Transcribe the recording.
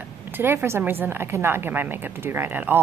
Today, for some reason, I could not get my makeup to do right at all.